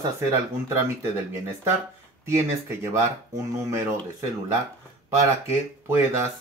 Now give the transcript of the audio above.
A hacer algún trámite del bienestar, tienes que llevar un número de celular para que puedas.